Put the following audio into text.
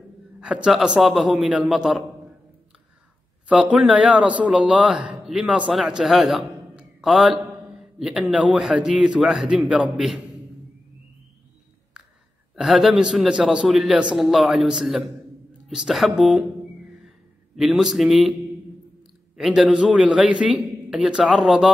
حتى أصابه من المطر. فقلنا: يا رسول الله، لما صنعت هذا؟ قال: لأنه حديث عهد بربه. هذا من سنة رسول الله صلى الله عليه وسلم. يستحب للمسلم عند نزول الغيث أن يتعرض.